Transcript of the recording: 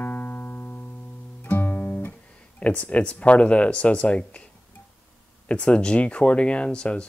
It's part of the, so it's like, it's the G chord again, so it's.